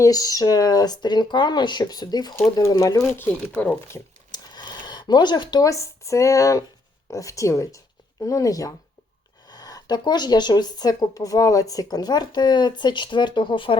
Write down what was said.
Між сторінками, щоб сюди входили малюнки і поробки. Може, хтось це втілить, ну не я. Також я ж ось це купувала ці конверти, це четвертого.